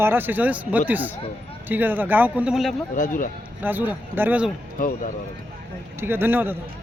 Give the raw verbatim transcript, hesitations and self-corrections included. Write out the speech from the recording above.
बारा सेहेचाळीस बत्तीस. हो. ठीक आहे दादा, गाव कोणतं म्हणले आपलं? राजुरा. राजुरा, दारव्याजवळ. हो, दारव्हा. ठीक आहे, धन्यवाद दादा.